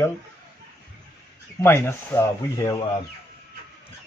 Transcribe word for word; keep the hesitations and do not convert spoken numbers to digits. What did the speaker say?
Minus uh, we have uh,